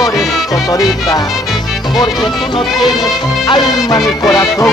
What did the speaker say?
Llores, Totorita, porque tú no tienes alma ni corazón.